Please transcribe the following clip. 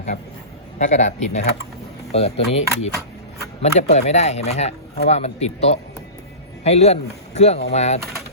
ครับ ถ้ากระดาษติดนะครับ เปิดตัวนี้บีบ มันจะเปิดไม่ได้เห็นไหมฮะ เพราะว่ามันติดโต๊ะ ให้เลื่อนเครื่องออกมา